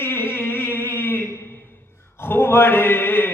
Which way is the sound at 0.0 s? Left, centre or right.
Left.